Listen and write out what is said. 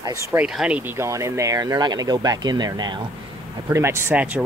I sprayed Honeybegone in there, and they're not going to go back in there now. I pretty much